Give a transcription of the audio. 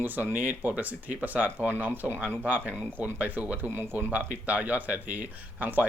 กุศลนี้โปรดประสิทธิประสาทพรน้อมส่งอานุภาพแห่งมงคลไปสู่วัตถุมงคลพระปิดตายอดเศรษฐีทั้งฝ่าย